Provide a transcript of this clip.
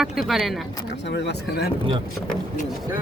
রাখতে পারে না। কাঁচামরিচ মাঝখানে।